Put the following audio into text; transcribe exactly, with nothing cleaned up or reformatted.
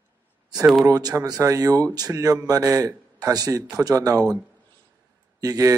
세월호 참사 이후 칠 년 만에 다시 터져나온 이게.